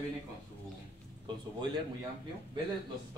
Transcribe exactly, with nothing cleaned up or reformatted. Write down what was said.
Viene con su, con su boiler muy amplio. Ve los espacios.